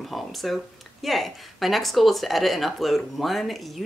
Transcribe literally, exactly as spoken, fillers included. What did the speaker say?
Home. So yay. My next goal is to edit and upload one